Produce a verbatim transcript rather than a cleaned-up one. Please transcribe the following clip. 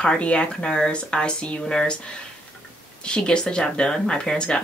Cardiac nurse, I C U nurse. She gets the job done. My parents got